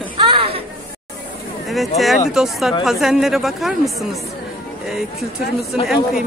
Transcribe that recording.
Evet değerli dostlar, pazenlere bakar mısınız? Kültürümüzün en kıymetli